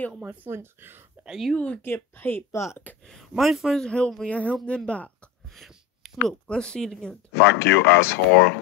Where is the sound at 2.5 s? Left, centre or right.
Left.